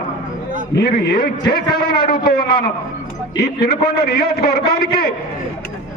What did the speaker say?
మీరు ఏం చేశారని అడుగుతూ ఉన్నాను. ఈ వినుకొండ నియోజకవర్గానికి.